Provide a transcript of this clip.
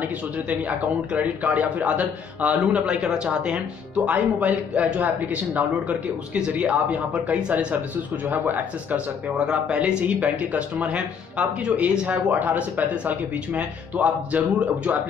की सोच रहे थे, account, credit card या फिर other loan apply करना चाहते हैं, तो आई मोबाइल जो है एप्लीकेशन डाउनलोड करके उसके जरिए आप यहाँ पर कई सारे सर्विसेज को जो है वो एक्सेस कर सकते हैं। और अगर आप पहले से ही बैंक के कस्टमर हैं, आपकी जो एज है वो 18 से 35 साल के बीच में है, तो आप जरूर जो।